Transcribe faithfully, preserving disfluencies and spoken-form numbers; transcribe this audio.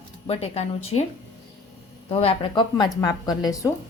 બટેકાનું છીણ. તો હવે આપણે કપમાં જ માપ કરી લેશું.